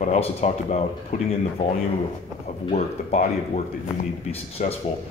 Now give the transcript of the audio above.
But I also talked about putting in the volume of work, the body of work that you need to be successful.